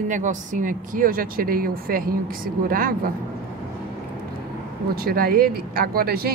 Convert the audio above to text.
Negocinho aqui, eu já tirei o ferrinho que segurava. Vou tirar ele. Agora, gente,